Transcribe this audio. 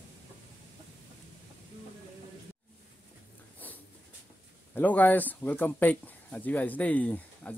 Hello guys, welcome back. Aji bi ahise dei. Aji.